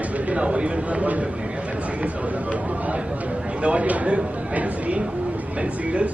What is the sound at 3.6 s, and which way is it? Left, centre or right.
A man's voice, right.